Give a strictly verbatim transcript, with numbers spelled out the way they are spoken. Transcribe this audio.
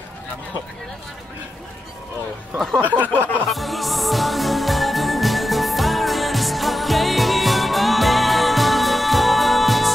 Oh.